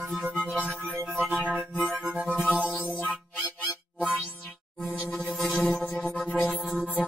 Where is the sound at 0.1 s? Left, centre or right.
Right.